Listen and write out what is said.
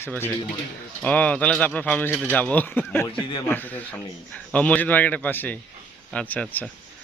আশেপাশে। ও, তাহলে তো আপনার ফার্মেসিতে যাবো। মসজিদের মার্কেটের সামনেই। ও, মসজিদ মার্কেটের পাশেই। আচ্ছা আচ্ছা।